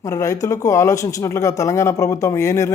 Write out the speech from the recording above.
మరి రైతులకు ఆలోచించినట్లుగా తెలంగాణ ప్రభుత్వం ఏ నిర్ణయం